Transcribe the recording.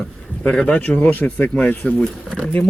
Передачу грошей, все як має це бути. Не.